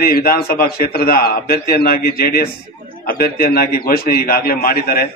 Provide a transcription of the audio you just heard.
ವಿಧಾನಸಭಾ ಕ್ಷೇತ್ರದ ಅಭ್ಯರ್ಥಿಯನ್ನಾಗಿ JDS ಅಭ್ಯರ್ಥಿಯನ್ನಾಗಿ ಘೋಷಣೆ ಈಗಾಗಲೇ ಮಾಡಿದ್ದಾರೆ.